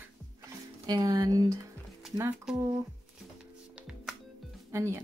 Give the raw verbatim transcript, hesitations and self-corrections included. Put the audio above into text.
And Nako and Yen.